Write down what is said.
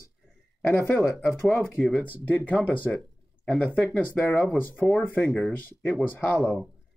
And a fillet of 12 cubits did compass it, and the thickness thereof was 4 fingers. It was hollow.